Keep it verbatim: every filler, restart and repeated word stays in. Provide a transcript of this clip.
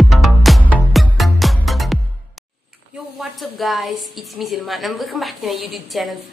Yo, what's up guys, it's me Salman and welcome back to my YouTube channel.